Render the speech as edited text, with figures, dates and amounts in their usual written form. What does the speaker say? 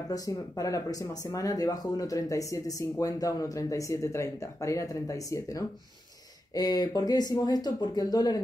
Para la próxima semana debajo de 1.3750, 1.3730, para ir a 37, ¿no? ¿Por qué decimos esto? Porque el dólar en